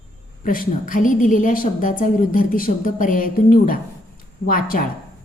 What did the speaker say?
प्रश्न, खाली दिलेल्या शब्दाचा विरुद्धार्थी शब्द पर्यायातून निवडा. वाचाळ.